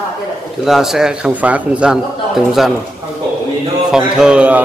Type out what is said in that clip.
Chúng ta sẽ khám phá không gian từng không gian. Phòng thờ.